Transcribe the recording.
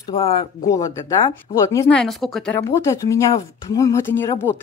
Голода, да. Вот, не знаю, насколько это работает, у меня, по-моему, это не работает.